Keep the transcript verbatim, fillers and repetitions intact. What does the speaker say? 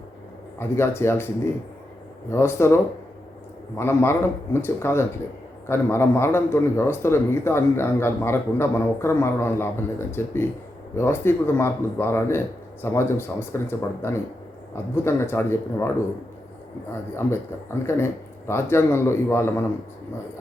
అదిగా చేయాల్సింది వ్యవస్థలో మనం మారడం మంచి కాదంటలేదు, కానీ మనం మారడంతో వ్యవస్థలో మిగతా అన్ని రంగాలు మారకుండా మనం ఒక్కరం మారడం వల్ల లాభం లేదని చెప్పి వ్యవస్థీకృత మార్పుల ద్వారానే సమాజం సంస్కరించబడుతుందని అద్భుతంగా చాటి చెప్పిన వాడు అది అంబేద్కర్. అందుకనే రాజ్యాంగంలో ఇవాళ మనం.